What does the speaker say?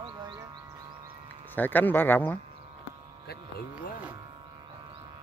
Sải cánh bả rộng á. Cánh bự quá.